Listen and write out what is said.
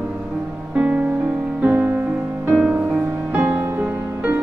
(no speech)